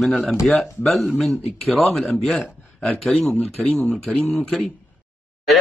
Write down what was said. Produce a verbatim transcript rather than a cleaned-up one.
من الأنبياء، بل من كرام الأنبياء، الكريم ابن الكريم ابن الكريم ابن الكريم.